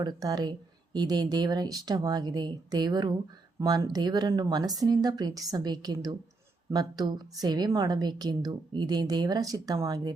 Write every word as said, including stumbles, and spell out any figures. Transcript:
ಪಡುತ್ತಾರೆ. ಇದೇ ದೇವರ ಇಷ್ಟವಾಗಿದೆ. ದೇವರು ಮನ್ ದೇವರನ್ನು ಮನಸ್ಸಿನಿಂದ ಪ್ರೀತಿಸಬೇಕೆಂದು ಮತ್ತು ಸೇವೆ ಮಾಡಬೇಕೆಂದು ಇದೇ ದೇವರ ಚಿತ್ತವಾಗಿದೆ.